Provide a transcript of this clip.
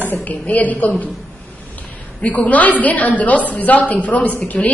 بكام، هي دي قيمته. Recognize gain and loss resulting from speculation.